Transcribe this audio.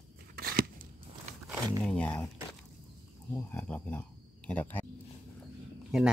นี่หญ้ามัน โอ้ หักแล้วพี่น้อง เห็ดดอกไข่ เห็ด